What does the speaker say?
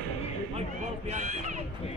Mike, the ball's behind you.